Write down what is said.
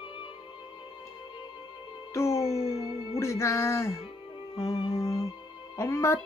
또 우리가 엄마.